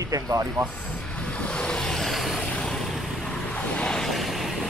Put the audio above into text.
店があります。